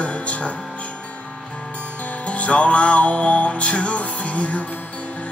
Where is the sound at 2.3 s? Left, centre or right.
Left.